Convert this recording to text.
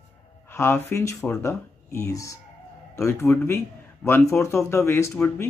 Half inch for the ease. So it would be 1/4 of the waist would be.